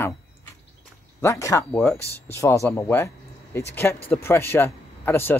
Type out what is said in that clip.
Now, that cap works, as far as I'm aware. It's kept the pressure at a certain